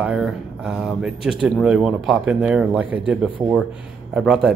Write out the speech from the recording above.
Tire. It just didn't really want to pop in there, and like I did before, I brought that